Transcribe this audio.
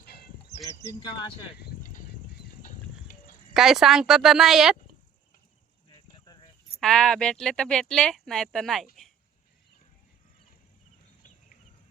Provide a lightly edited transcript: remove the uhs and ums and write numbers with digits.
भेटतील का मासे? काय सांगता तर नाही येत. हा, भेटले तर भेटले, नाही तर नाही.